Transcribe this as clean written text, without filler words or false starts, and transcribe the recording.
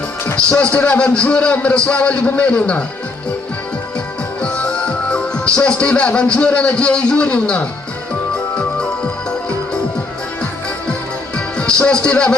Шостий В Ванжура Мирослава Любомирівна. Шостий В Ванжура Надія Юрівна. Шостий В.